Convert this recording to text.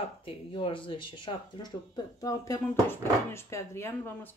Eu aș zice 7, nu știu, pe amândoi, și pe tine și pe Adrian v-am născut.